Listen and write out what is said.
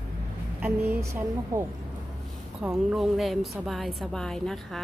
อันนี้ชั้น 6 ของโรงแรมสบายสบายนะคะ